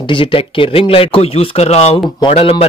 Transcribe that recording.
डिजिटेक के ring light को use कर रहा हूँ। Model number